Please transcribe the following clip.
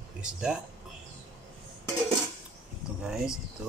Isda. Ito guys, ito.